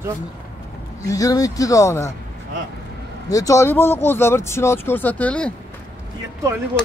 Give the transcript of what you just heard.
22 dona. Ha. Necha oylik bo'ldi qo'zilar? Bir tishini ochib ko'rsataylik. 7 oylik.